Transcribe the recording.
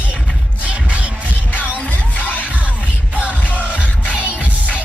Get on. All my people. I came to shake.